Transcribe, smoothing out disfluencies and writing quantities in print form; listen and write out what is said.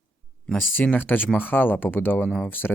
На стінах Тадж-Махала, побудованого в